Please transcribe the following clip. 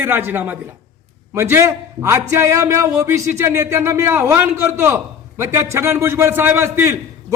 राजीनामा दिला. म्हणजे आजच्या या म्या ओबीसीच्या नेत्यांना मी आव्हान करतो, मग त्या छगन भुजबळ साहेब असतील.